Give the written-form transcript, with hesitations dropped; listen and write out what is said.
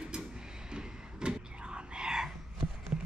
Get on there.